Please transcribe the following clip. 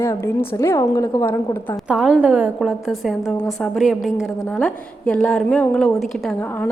அப்படின்னு சொல்லி அவங்களுக்கு வரம் கொடுத்தாங்க. தாழ்ந்த குலத்தை சேர்ந்தவங்க சபரி அப்படிங்கிறதுனால எல்லாருமே அவங்கள ஒதுக்கிட்டாங்க.